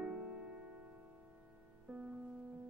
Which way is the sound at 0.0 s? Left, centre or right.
Centre.